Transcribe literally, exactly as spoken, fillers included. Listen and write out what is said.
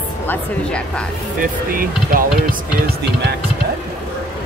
Let's hit a jackpot. fifty dollars is the max bet.